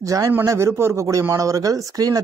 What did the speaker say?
join பண்ண விருப்பம் இருக்கக்கூடிய மாணவர்கள் ஸ்க்ரீனில்